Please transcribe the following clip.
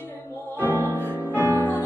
でも。